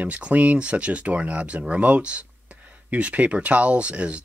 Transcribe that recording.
Clean, such as doorknobs and remotes. Use paper towels as